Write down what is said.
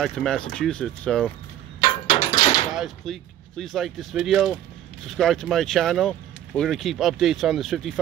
Back to Massachusetts. So guys, please, please like this video, subscribe to my channel. We're going to keep updates on this 55.